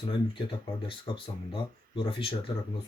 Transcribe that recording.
Sınai Mülkiyet Hakları dersi kapsamında coğrafi işaretler hakkında.